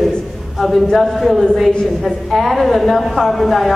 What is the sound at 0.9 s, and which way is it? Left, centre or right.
Speech, centre.